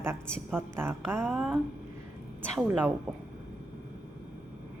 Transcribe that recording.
바닥 짚었다가 차 올라오고.